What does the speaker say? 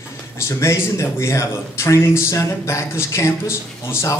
It's amazing that we have a training center, Bacchus Campus, on South.